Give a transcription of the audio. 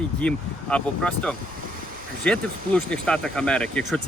дім, або просто жити в Сполучених Штатах Америки, якщо це.